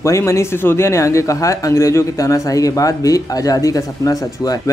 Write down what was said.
वहीं मनीष सिसोदिया ने आगे कहा, अंग्रेजों की तानाशाही के बाद भी आजादी का सपना सच हुआ है।